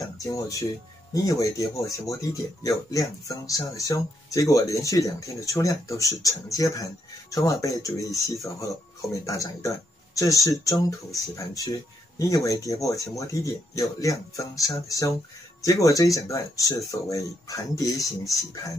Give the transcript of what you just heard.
进货区，你以为跌破前波低点又量增杀的凶，结果连续2天的出量都是承接盘，筹码被主力吸走后，后面大涨一段。这是中途洗盘区，你以为跌破前波低点又量增杀的凶，结果这一整段是所谓盘跌型洗盘。